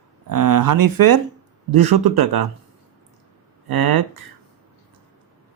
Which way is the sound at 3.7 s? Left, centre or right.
Right.